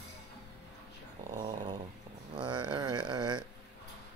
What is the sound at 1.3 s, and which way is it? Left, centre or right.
Dog, centre.